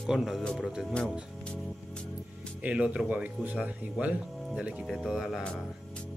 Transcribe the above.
Con los dos brotes nuevos. El otro Wabikusa igual, ya le quité toda la